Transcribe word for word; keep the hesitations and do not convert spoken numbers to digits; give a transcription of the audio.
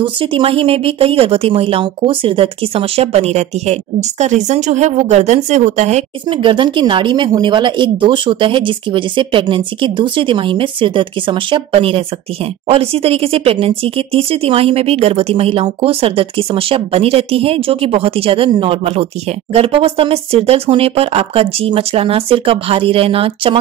दूसरी तिमाही में भी कई गर्भवती महिलाओं को सिरदर्द की समस्या बनी रहती है, जिसका रीजन जो है वो गर्दन से होता है। इसमें गर्दन की नाड़ी में होने वाला एक दोष होता है, जिसकी वजह से प्रेगनेंसी की दूसरी तिमाही में सिरदर्द की समस्या बनी रह सकती है। और इसी तरीके से प्रेगनेंसी की तीसरी तिमाही में भी गर्भवती महिलाओं को सरदर्द की समस्या बनी रहती है, जो कि बहुत ही ज्यादा नॉर्मल होती है। गर्भावस्था में सिरदर्द होने पर आपका जी मचलाना, सिर का भारी रहना, चमक।